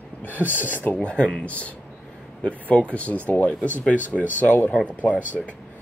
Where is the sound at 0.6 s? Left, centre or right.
Left.